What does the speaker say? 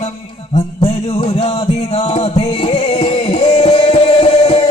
അന്തലൂരാധിനാഥേ.